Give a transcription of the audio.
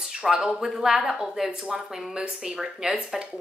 Struggle with leather, although it's one of my most favorite notes, but